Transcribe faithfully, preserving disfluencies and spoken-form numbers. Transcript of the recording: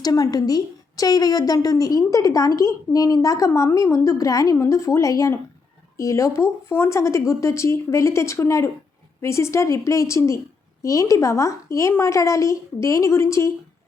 ఇష్టం అంటుంది, చేయి వేయొద్దంటుంది. ఇంతటి దానికి నేను ఇందాక మమ్మీ ముందు గ్రానీ ముందు ఫూల్ అయ్యాను. ఈలోపు ఫోన్ సంగతి గుర్తొచ్చి వెళ్ళి తెచ్చుకున్నాడు. విశిష్ట రిప్లై ఇచ్చింది. ఏంటి బావా, ఏం మాట్లాడాలి, దేని గురించి?